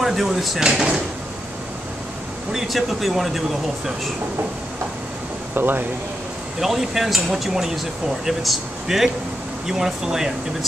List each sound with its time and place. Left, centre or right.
0.0 s speech: centre
0.6 s speech: centre
2.5 s speech: centre
5.5 s speech: right
6.6 s speech: centre